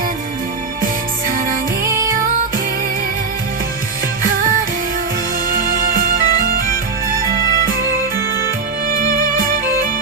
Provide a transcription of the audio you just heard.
사랑이 오길 바래요.